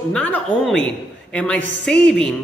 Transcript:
Not only am I saving